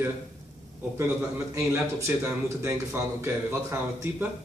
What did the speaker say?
Op het punt dat we met één laptop zitten en moeten denken van oké, wat gaan we typen?